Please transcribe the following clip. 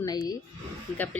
ఉన్నాయి. ఇంకా.